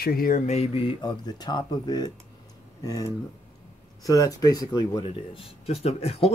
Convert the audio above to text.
Here maybe of the top of it, and so that's basically what it is. Just all